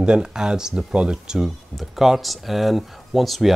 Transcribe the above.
Then add the product to the cart, and once we